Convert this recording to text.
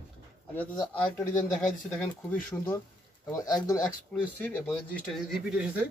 আমি আপনাদের আরেকটা ডিজাইন দেখাই দিচ্ছি, দেখেন খুবই সুন্দর এবং একদম এক্সক্লুসিভ, এবং এই জিনিসটা রিপিট এসেছে।